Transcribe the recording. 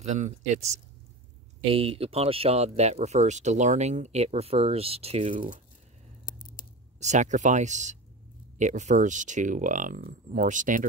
Them. It's a Upanishad that refers to learning. It refers to sacrifice. It refers to more standard.